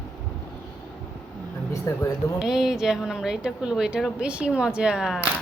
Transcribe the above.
আমি বিছনা করে দেবো। এই যে এখন আমরা এটা খুলবো, এটারও বেশি মজা।